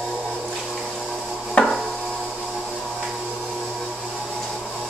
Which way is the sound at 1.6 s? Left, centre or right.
Left.